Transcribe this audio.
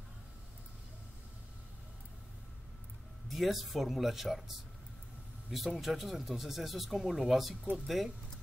10 Formula Charts. ¿Listo, muchachos? Entonces eso es como lo básico de